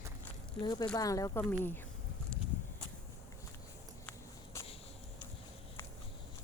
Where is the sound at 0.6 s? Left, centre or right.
Centre.